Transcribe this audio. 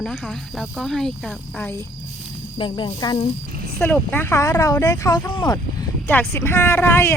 นะคะ แล้วก็ให้กลับไป แบ่งๆกันสรุปนะคะเราได้เข้าทั้งหมดจาก 15 ไร่